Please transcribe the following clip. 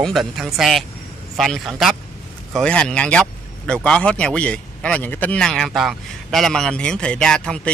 Ổn định thân xe, phanh khẩn cấp, khởi hành ngang dốc đều có hết nha quý vị. Đó là những cái tính năng an toàn. Đây là màn hình hiển thị ra thông tin.